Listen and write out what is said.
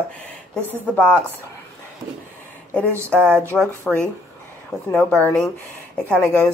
This is the box. It is drug-free with no burning. It kind of goes